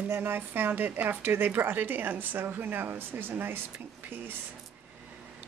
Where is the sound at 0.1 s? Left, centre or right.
Right.